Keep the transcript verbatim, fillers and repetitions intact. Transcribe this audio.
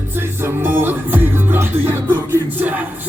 Цей замут, вірю в правду я до кінця.